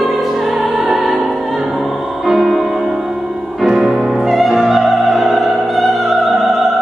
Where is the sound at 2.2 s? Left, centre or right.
Centre.